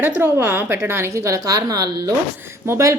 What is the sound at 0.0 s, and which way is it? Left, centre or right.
A woman's voice, right.